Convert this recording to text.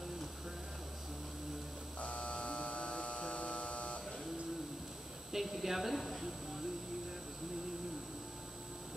Thank you, Gavin.